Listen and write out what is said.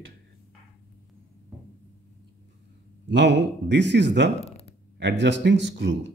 Now this is the adjusting screw.